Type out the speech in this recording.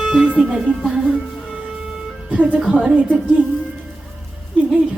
ได้สินันทิตา เธอจะขออะไรจากหญิง หญิงให้เธ